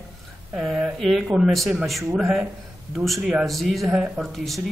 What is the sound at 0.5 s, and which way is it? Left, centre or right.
Speech, centre.